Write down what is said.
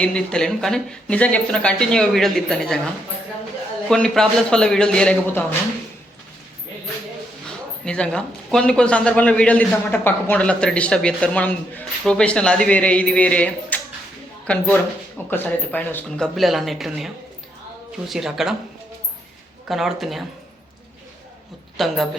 ఏం తీస్తలేను, కానీ నిజంగా చెప్తున్నా, కంటిన్యూగా వీడియోలు తీస్తాను. నిజంగా కొన్ని ప్రాబ్లమ్స్ వల్ల వీడియోలు తీయలేకపోతా ఉన్నాను. నిజంగా కొన్ని కొన్ని సందర్భాల్లో వీడియోలు తీద్దామంటే పక్క పోండలు వస్తారు, డిస్టర్బ్ చేస్తారు. మనం ప్రొఫెషనల్, అది వేరే ఇది వేరే, కానీ ఘోరం. ఒక్కసారి అయితే పైన వేసుకుని గబ్బిలాలు అన్నీ ఎట్లున్నాయో చూసిర్రు, అక్కడ కనబడుతున్నాయా మొత్తం గబ్బిలాలు.